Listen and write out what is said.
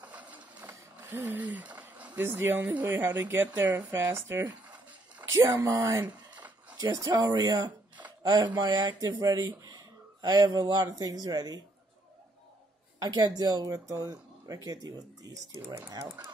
This is the only way how to get there faster. Come on! Just hurry up. I have my active ready. I have a lot of things ready. I can't deal with those. I can't deal with these two right now.